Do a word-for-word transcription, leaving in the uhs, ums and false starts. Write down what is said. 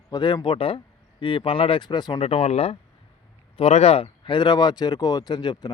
ఉదయం పూట ఈ పల్నాడు ఎక్స్ప్రెస్ ఉండటం వల్ల త్వరగా హైదరాబాద్ చేరుకోవచ్చు అని చెప్తున్నారు.